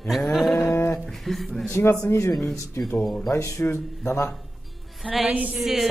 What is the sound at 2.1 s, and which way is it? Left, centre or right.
Speech, left.